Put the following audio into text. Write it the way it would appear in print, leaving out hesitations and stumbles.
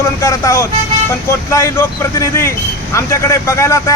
करत आहोत, पण कुठलाही लोकप्रतिनिधी आमच्याकडे बघायला तयार.